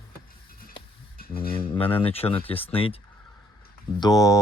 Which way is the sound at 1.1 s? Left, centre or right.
Left.